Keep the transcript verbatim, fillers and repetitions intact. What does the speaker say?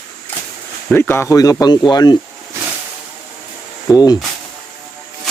Nay kahoy nga pangkuan. Pong.